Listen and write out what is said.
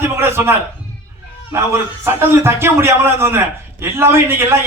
கூட சொன்னார், நான் ஒரு சட்டத்தை தைக்க முடியாம தான் வந்தேன். எல்லாமே இன்னைக்கு எல்லாம்.